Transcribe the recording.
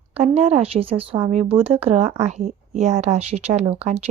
कन्या राशीचा स्वामी बुध ग्रह आहे. या राशीच्या लोकांचे.